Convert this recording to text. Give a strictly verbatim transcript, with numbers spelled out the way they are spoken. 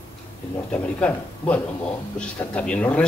El norteamericano. Bueno, pues están también los.